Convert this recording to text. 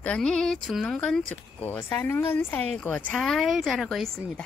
더니 죽는 건 죽고 사는 건 살고 잘 자라고 있습니다.